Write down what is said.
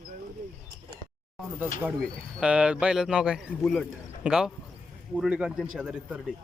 भानुदास गाडवे. बैलाचं नाव काय? बुलट. गाव? उरळी कांचन शेजारी तरडे.